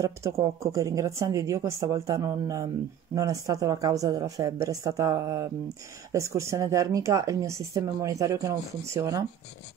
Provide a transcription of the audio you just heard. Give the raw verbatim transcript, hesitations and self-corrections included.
Streptococco, che ringraziando Dio questa volta non, ehm, non è stata la causa della febbre, è stata ehm, l'escursione termica e il mio sistema immunitario che non funziona.